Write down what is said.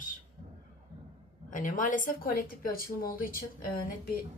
Hani maalesef kolektif bir açılım olduğu için net bir